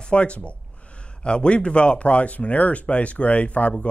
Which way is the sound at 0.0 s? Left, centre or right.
Left.